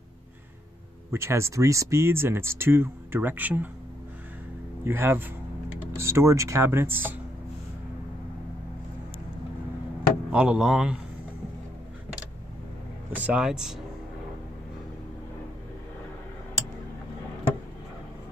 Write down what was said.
which has 3 speeds and it's 2 direction. You have storage cabinets all along the sides.